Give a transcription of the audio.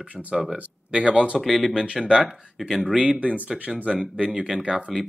Service. They have also clearly mentioned that you can read the instructions and then you can carefully